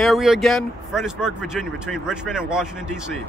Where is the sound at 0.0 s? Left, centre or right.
Centre.